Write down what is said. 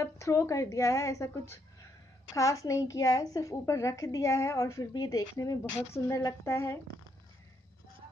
Throw कर दिया है, ऐसा कुछ खास नहीं किया है, सिर्फ ऊपर रख दिया है और फिर भी ये देखने में बहुत सुंदर लगता है।